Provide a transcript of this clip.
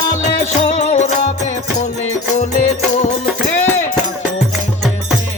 সৌরভে ফুলে গুলে দুলছে।